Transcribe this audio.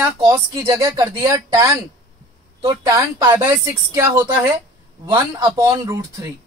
Cos की जगह कर दिया tan, तो tan pi by 6 क्या होता है 1/√3।